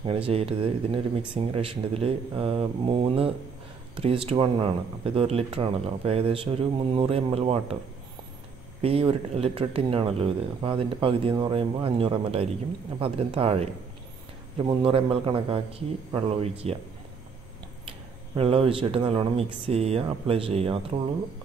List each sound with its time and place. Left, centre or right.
0.3 s speech: right
8.8 s speech: right
17.8 s speech: right